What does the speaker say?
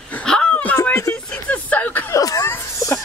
Oh my word, these seats are so cold.